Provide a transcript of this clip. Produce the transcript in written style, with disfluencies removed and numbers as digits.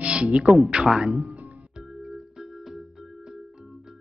习共传。